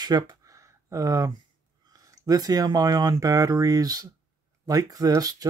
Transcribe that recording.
Ship lithium ion batteries like this,